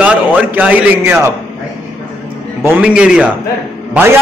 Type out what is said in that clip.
यार और क्या ही लेंगे आप। बॉम्बिंग एरिया भाई।